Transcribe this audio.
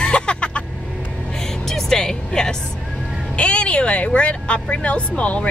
Tuesday, yes. Anyway, we're at Opry Mills Mall right